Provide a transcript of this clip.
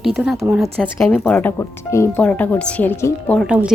তো না তোমার হচ্ছে আজকে আমি পরোটা করছি আর কি, পরোটা বলছি।